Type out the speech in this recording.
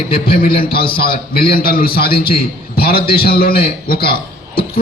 70 million టన్నులు సాధించి భారతదేశంలోనే ఒక.